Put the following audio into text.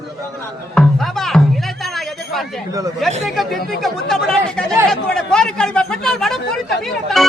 பாபா, இதைத்தான் நான் எதிர்பார்த்தேன். எத்திக்க தித்திக்க முத்தமிழ்நாட்டுக்காக போருக்கடிமை பெற்றால் வடம் பொறித்த வீரத்தை.